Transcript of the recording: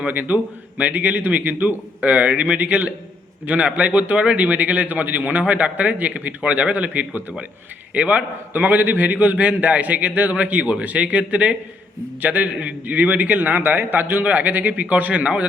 তোমরা কিন্তু মেডিকেলি তুমি কিন্তু রিমেডিকেল জন্য অ্যাপ্লাই করতে পারবে। রিমেডিকেলে তোমার যদি মনে হয় ডাক্তারের যে একে ফিট করা যাবে, তাহলে ফিট করতে পারে। এবার তোমাকে যদি ভেরিকোজ when দেয়, সেক্ষেত্রে তোমরা কী করবে? সেই ক্ষেত্রে যাদের রিমেডিকেল না দেয়, তার জন্য তোমরা আগে থেকে প্রিকশন নাও।